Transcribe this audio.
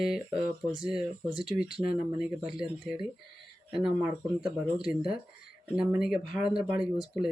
ಪಾಸಿಟಿವಿಟಿನ ನಮ್ಮ ಮನೆಗೆ ಬರಲಿ ಅಂಥೇಳಿ ನಾವು ಮಾಡ್ಕೊತ ಬರೋದರಿಂದ ನಮ್ಮ ಮನೆಗೆ ಭಾಳ ಅಂದ್ರೆ ಭಾಳ ಯೂಸ್ಫುಲ್.